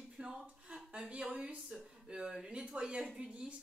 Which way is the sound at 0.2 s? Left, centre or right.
Right.